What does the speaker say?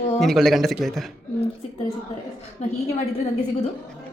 ನಿನಗೆ ಒಳ್ಳೆ ಗಂಡ ಸಿಕ್ಲಿ, ಆಯ್ತಾ? ಸಿಗ್ತಾರೆ ಸಿಗ್ತಾರೆ. ನಾ ಹೀಗೆ ಮಾಡಿದ್ರೆ ನನಗೆ ಸಿಗುದು.